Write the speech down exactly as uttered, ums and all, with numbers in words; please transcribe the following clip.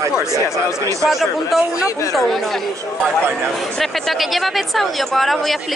cuatro punto uno punto uno. Respecto a que lleva Beats Audio, pues ahora os voy a explicar.